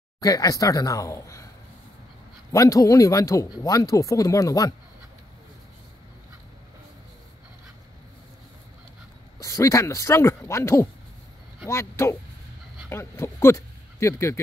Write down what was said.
Okay, I start now. 1, 2, only 1, 2, 1, 2, focus more on 1. 3 times stronger. 1, 2, 1, 2, 1, 2. Good, good, good, good.